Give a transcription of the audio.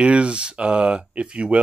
Is, if you will,